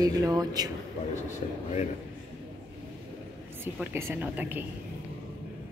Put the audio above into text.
Siglo VIII. Parece ser madera. Sí, porque se nota aquí.